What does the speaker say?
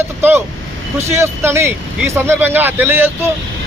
కృషి చేస్తుందని ఈ సందర్భంగా తెలియజేస్తూ.